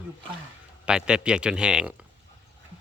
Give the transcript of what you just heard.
อยู่ป่า ไปแต่เปียกจนแห้ง